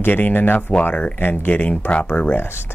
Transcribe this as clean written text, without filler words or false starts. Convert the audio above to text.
Getting enough water, and getting proper rest.